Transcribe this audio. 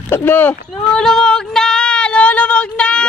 Takbo! Lulubog na! Lulubog na!